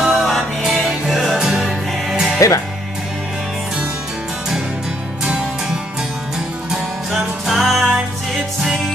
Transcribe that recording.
I'm in good hands. Hey, back. Sometimes it seems.